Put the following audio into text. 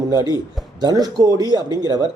முன்னாடி தனுஷ்கோடி அப்படிங்கிறவர்.